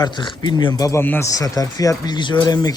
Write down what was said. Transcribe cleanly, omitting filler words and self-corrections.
Artık bilmiyorum babam nasıl satar. Fiyat bilgisi öğrenmek.